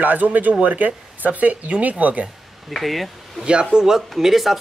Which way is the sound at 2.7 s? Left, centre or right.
Centre.